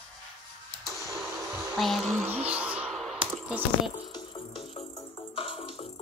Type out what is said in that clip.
This is it.